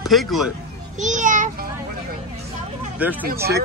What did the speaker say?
Piglet. Here. There's some chicken.